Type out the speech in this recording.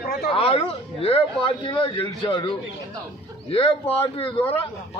ఆడు ఏ పార్టీలో గెలిచాడు, ఏ పార్టీ ద్వారా.